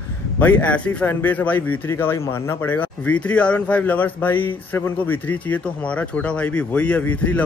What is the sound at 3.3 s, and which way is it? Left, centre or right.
Speech, centre.